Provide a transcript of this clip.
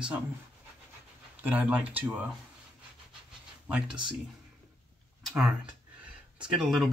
Something that I'd like to see. All right, let's get a little